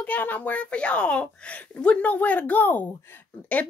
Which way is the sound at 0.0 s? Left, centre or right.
Left.